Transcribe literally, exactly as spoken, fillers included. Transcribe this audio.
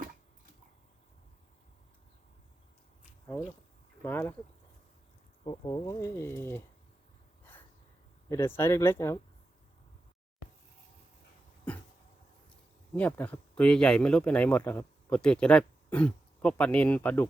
เอาแล้วมาแล้วครับ โอ้โห มีแต่ไซส์เล็กๆนะครับ เงียบนะครับ ตัวใหญ่ๆไม่รู้ไปไหนหมดนะครับปกติจะได้ พวกปลานิลปลาดุก